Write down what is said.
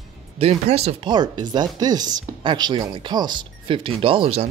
The impressive part is that this actually only cost $15 on